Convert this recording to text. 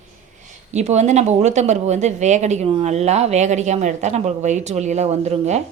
இப்போ வந்து நம்ம உளுத்தம்பருப்பு வந்து வேகடிக்கணும். நல்லா வேகடிக்காமல் எடுத்தால் நம்மளுக்கு வயிற்று வலியெல்லாம் வந்துருங்க.